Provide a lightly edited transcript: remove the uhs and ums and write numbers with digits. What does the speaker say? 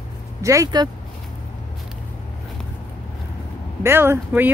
Jacob. Bella, where you